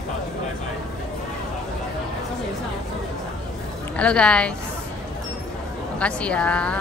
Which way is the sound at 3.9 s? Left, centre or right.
Centre.